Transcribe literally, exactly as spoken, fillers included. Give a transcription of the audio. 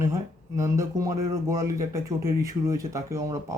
হয়। নন্দকুমারেরও গোড়ালির একটা চোটের ইস্যু রয়েছে, তাকেও আমরা পাবো।